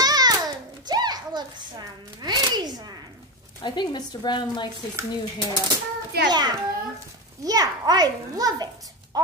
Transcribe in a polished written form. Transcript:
Oh, that looks amazing. I think Mr. Brown likes his new hair. Yeah. Yeah, I love it.